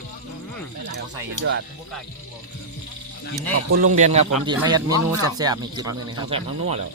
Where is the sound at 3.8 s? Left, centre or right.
Right.